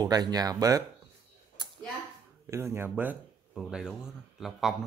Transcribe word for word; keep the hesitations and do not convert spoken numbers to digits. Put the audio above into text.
Đây nhà bếp. Dạ. Đây là nhà bếp, đầy đủ hết, là phòng.